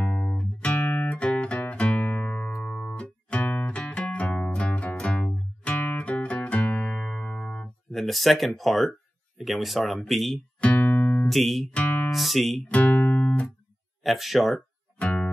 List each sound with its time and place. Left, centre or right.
0.0 s music: centre
0.7 s music: left
7.9 s speech: centre
10.6 s music: left
11.2 s speech: centre
11.7 s music: left
12.1 s speech: centre
12.6 s music: left
14.0 s speech: centre
15.0 s music: centre